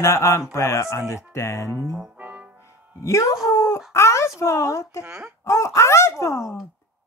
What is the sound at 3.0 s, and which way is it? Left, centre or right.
Speech, left.